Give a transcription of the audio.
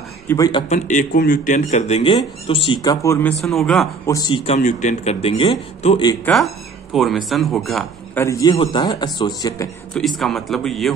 कि भाई अपन ए को म्यूटेंट कर देंगे तो सी का फॉर्मेशन होगा और सी का म्यूटेंट कर देंगे तो ए का फॉर्मेशन होगा, और ये होता है एसोसिएट। तो इसका मतलब ये।